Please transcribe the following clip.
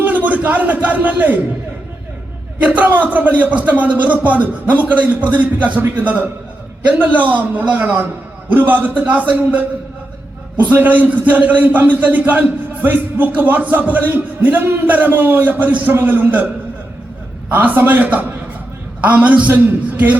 നിങ്ങളും ഒരു കാരണക്കാരനല്ലേ? എത്രമാത്രം വലിയ പ്രശ്നമാണ്, വെറുപ്പാണ് നമുക്കിടയിൽ പ്രചരിപ്പിക്കാൻ ശ്രമിക്കുന്നത്. എന്തെല്ലാം നുണകളാണ്. ഒരു ഭാഗത്ത് കാസയുണ്ട്, മുസ്ലിങ്ങളെയും ക്രിസ്ത്യാനികളെയും തമ്മിൽ തല്ലിക്കാൻ ഫേസ്ബുക്ക് വാട്സാപ്പുകളിൽ നിരന്തരമായ പരിശ്രമങ്ങളുണ്ട്. ആ സമയത്ത് ആ മനുഷ്യൻ കേരള